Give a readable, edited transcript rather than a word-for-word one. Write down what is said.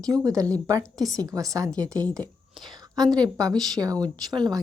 ಉದ್ಯೋಗದಲ್ಲಿ ಬಡ್ತಿ ಸಿಗುವ ಸಾಧ್ಯತೆ ಇದೆ. ಅಂದರೆ ಭವಿಷ್ಯ ಉಜ್ವಲವಾಗಿ.